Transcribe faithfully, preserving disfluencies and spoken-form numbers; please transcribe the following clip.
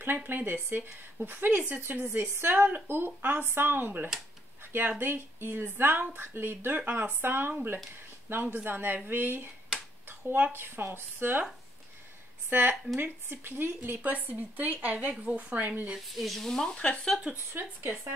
Plein, plein d'essais. Vous pouvez les utiliser seuls ou ensemble. Regardez, ils entrent les deux ensemble. Donc, vous en avez trois qui font ça. Ça multiplie les possibilités avec vos framelits. Et je vous montre ça tout de suite, ce que ça